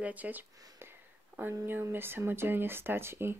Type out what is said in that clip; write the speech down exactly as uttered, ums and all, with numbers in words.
Lecieć. On nie umie samodzielnie stać i